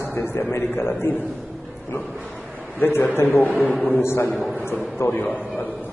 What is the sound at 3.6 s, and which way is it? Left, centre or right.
Speech, left.